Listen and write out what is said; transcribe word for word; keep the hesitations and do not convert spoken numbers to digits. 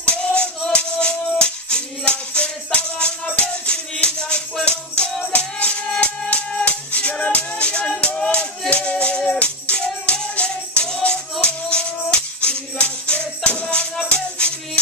Esposo, y las que estaban apercibidas fueron con él. Y a la medianoche llegó el esposo, y las que estaban apercibidas.